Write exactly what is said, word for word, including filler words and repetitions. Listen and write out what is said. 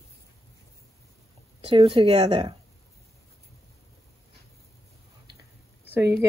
Two together. So you get